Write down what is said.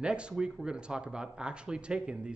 Next week, we're going to talk about actually taking these.